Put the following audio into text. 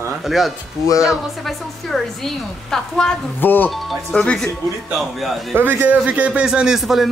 Tá ligado? Tipo, é... Não, você vai ser um senhorzinho tatuado. Vou. Vai ser um senhorzinho bonitão, viado. Eu fiquei pensando nisso, falei,